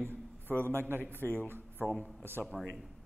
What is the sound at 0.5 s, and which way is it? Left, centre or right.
Speech, left.